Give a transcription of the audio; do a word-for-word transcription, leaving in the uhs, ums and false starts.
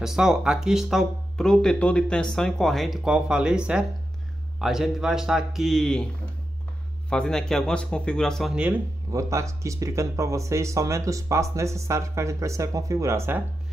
Pessoal, aqui está o protetor de tensão e corrente, qual eu falei, certo? A gente vai estar aqui fazendo aqui algumas configurações nele. Vou estar aqui explicando para vocês somente os passos necessários para a gente precisar configurar, certo?